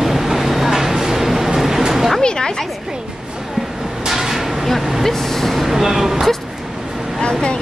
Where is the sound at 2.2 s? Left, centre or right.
Left.